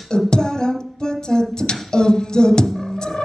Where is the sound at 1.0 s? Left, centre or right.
Left.